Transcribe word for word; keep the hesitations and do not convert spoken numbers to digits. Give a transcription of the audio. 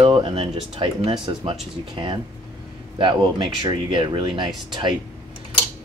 And then just tighten this as much as you can. That will make sure you get a really nice tight.